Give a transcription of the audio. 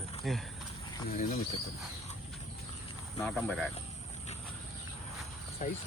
നാട്ടം വരാൻ.